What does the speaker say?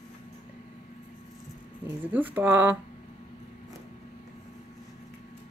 He's a goofball.